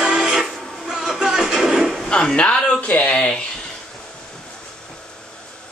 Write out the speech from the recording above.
I'm not okay.